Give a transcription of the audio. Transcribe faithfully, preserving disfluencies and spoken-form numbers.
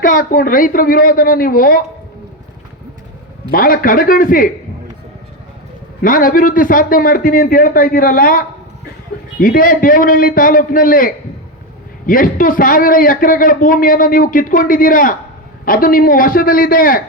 ಹಾಕೊಂಡು ರೈತರ ವಿರೋಧನ ನೀವು ಬಹಳ ಕಡೆಗಣಿಸಿ ನಾನು ಅಭಿವೃದ್ಧಿ ಸಾಧನೆ ಮಾಡ್ತೀನಿ ಅಂತ ಹೇಳ್ತಾ ಇದ್ದೀರಲ್ಲ, ಇದೇ ದೇವನಹಳ್ಳಿ ತಾಲೂಕಿನಲ್ಲಿ ಎಷ್ಟು ಸಾವಿರ ಎಕರೆಗಳ ಭೂಮಿಯನ್ನು ನೀವು ಕಿತ್ಕೊಂಡಿದ್ದೀರಾ, ಅದು ನಿಮ್ಮ ವಶದಲ್ಲಿದೆ.